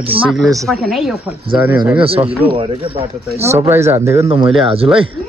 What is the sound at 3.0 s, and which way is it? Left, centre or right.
A man's voice, centre.